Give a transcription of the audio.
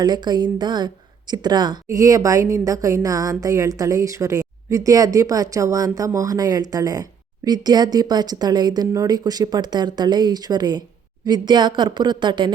ಕೈಯಿಂದ ಚಿತ್ರ, ತೆಗೆಯ ಬಾಯಿನಿಂದ ಕೈನ ಅಂತ ಹೇಳ್ತಾಳೆ ಈಶ್ವರಿ. ವಿದ್ಯಾ ದೀಪ ಹಚ್ಚವ್ವ ಅಂತ ಮೋಹನ ಹೇಳ್ತಾಳೆ. ವಿದ್ಯಾ ದೀಪ ಹಚ್ಚುತ್ತಾಳೆ. ಇದನ್ನ ನೋಡಿ ಖುಷಿ ಪಡ್ತಾ ಇರ್ತಾಳೆ ಈಶ್ವರಿ. ವಿದ್ಯಾ ಕರ್ಪೂರದ ತಟ್ಟೆನ.